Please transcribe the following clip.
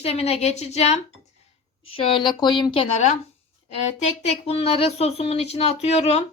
İşlemine geçeceğim. Şöyle koyayım kenara. Tek tek bunları sosumun içine atıyorum.